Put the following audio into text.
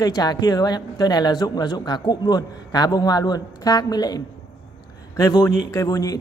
Cây trà kia các bác nhé. Cây này là rụng cả cụm luôn, cả bông hoa luôn, khác với lại cây vô nhị. Cây vô nhị.